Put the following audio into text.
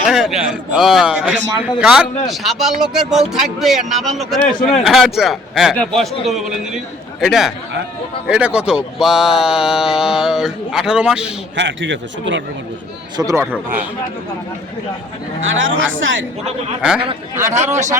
কার? সাবার লোকের বউ থাকবে আর নাবার লোকের বউ। আচ্ছা, হ্যাঁ। এটা বয়স কত হবে বলেন দিনি? এটা কত বা 18 মাস? হ্যাঁ, ঠিক আছে, 17-18 মাস বয়স। 17-18 মাস। 18 মাস চাই। হ্যাঁ। 18।